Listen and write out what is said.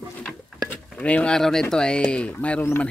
Ngayong araw na ito ay mayroon naman.